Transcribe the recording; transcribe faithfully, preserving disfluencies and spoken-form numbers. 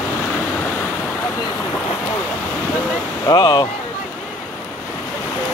Uh-oh.